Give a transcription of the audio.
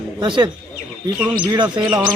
तसेच इकडून बीड असेल, औरंगाबाद.